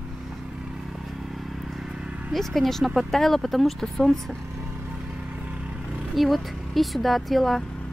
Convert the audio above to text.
Здесь, конечно, подтаяло, потому что солнце. И вот и сюда отвела.